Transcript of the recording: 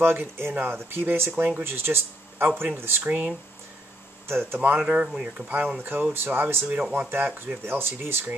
In the PBASIC language is just outputting to the screen, the monitor, when you're compiling the code. So obviously we don't want that because we have the LCD screen.